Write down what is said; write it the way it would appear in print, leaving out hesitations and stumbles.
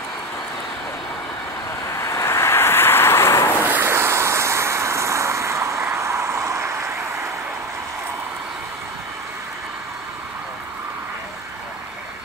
(no speech)